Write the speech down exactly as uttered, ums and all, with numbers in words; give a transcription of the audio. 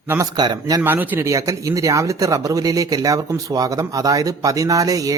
നമസ്കാരം, ഞാൻ മനോജ് നെടിയാക്കൽ. ഇന്ന് രാവിലത്തെ റബ്ബർ വിലയിലേക്ക് എല്ലാവർക്കും സ്വാഗതം. അതായത് പതിനാല്.